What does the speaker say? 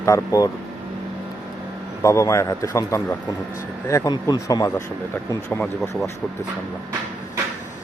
তারপর বাবা মায়ের হাতে সন্তানরা খুন হচ্ছে। এখন কোন সমাজ আসলে, এটা কোন সমাজে বসবাস করতেছি আমরা?